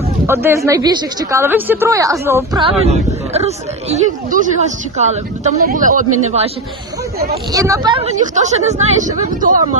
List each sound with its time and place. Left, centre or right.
0.3 s speech: centre; by 6.1 s right
7.5 s speech: centre; by 9.6 s right